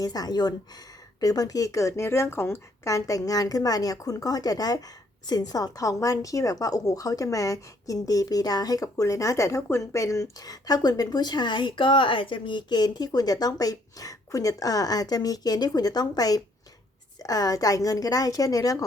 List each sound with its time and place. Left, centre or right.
0.0 s a woman's voice: left
2.8 s a woman's voice: left
12.5 s a woman's voice: left